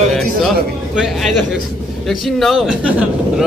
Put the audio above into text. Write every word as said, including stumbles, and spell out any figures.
एकछिन न हौ।